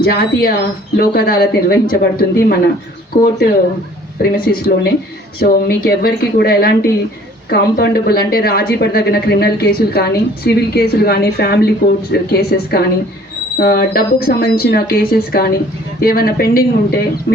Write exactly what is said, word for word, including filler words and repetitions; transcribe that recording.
జాతీయ లోక్ అదాలత్ నిర్వహించబడుతుంది మన కోర్టు ప్రిమిసెస్లోనే. సో మీకు ఎవ్వరికి కూడా ఎలాంటి కాంపౌండబుల్ అంటే రాజీ పడదగిన క్రిమినల్ కేసులు కానీ, సివిల్ కేసులు కానీ, family court cases కానీ, ఆ, డబ్బుకు సంబంధించిన కేసెస్ కానీ ఏమైనా పెండింగ్ ఉంటే.